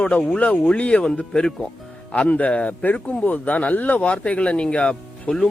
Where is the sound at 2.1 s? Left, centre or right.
Left.